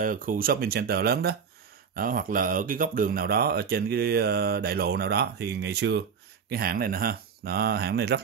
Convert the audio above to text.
khu shopping center lớn đó. Đó, hoặc là ở cái góc đường nào đó ở trên cái đại lộ nào đó. Thì ngày xưa cái hãng này nè ha, đó, hãng này rất.